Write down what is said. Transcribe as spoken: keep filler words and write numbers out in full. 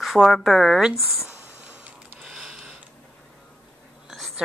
Four birds.